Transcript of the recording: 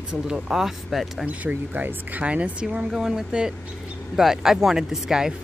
It's a little off, but I'm sure you guys kind of see where I'm going with it. But I've wanted this guy.